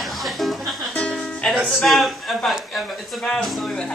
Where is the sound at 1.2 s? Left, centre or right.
Centre.